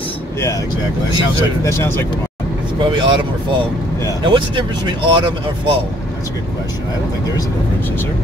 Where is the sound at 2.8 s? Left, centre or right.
Centre.